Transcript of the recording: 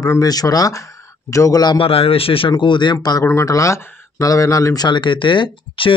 Brahmeswara Jogulamba railway స్టేషన్కు ఉదయం 11 గంటల 44 నిమిషాలకైతే.